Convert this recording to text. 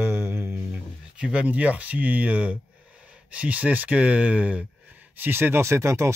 Tu vas me dire si c'est dans cette intention.